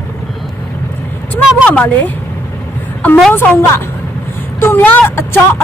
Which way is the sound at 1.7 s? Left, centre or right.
Centre.